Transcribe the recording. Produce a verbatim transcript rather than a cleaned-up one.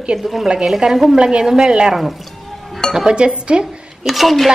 കുമ്പളങ്ങയിൽ, കാരണം കുമ്പളങ്ങയിൽ നിന്നും വെള്ളം ഇറങ്ങും. അപ്പോൾ ജസ്റ്റ് ഈ കുമ്പള.